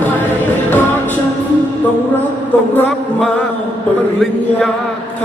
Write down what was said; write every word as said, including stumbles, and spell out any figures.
ฉันต้องรับต้องรับมาปริญญา